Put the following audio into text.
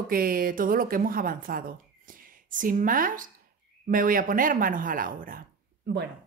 Todo lo que hemos avanzado. Sin más, me voy a poner manos a la obra. Bueno,